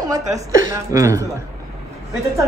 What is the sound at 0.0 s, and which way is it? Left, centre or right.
Speech, centre.